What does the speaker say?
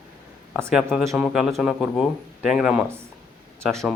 আজকে আপনাদের সম্মুখে আলোচনা করব ট্যাংরা মাছ চাষ।